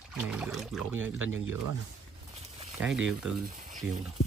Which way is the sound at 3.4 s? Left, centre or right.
Right.